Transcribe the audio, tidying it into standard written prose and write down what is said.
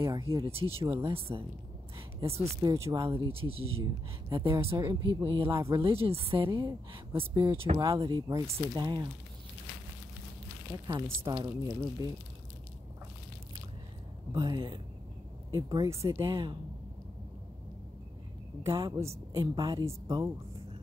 They are here to teach you a lesson. That's what spirituality teaches you. That there are certain people in your life. Religion said it, but spirituality breaks it down. That kind of startled me a little bit. But it breaks it down. God embodies both.